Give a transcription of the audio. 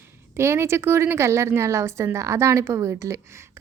തേനീച്ചക്കൂടിന് കല്ലെറിഞ്ഞാലുള്ള അവസ്ഥ എന്താ? അതാണിപ്പോൾ വീട്ടിൽ.